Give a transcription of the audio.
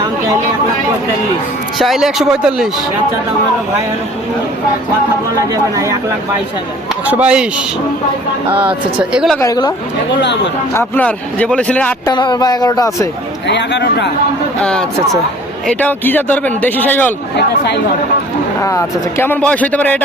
দাম চাইলে 1,45,000। চাইলে 145। বেচা দাম হলো ভাই, হলো কোনো কথা বলা যাবে না, 1,22,000। 122। আচ্ছা, এগুলো কার এগুলো? এগুলো আমার। আপনার যে বলেছিলেন 8টা বা 11টা আছে। এই 11টা। আচ্ছা, এটাও কি জাত ধরবেন? দেশি সাইহল? এটা সাইহল। আচ্ছা, কেমন বয়স হইতে পারে এটা?